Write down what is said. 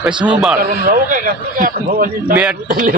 પછી હું બાળ બે.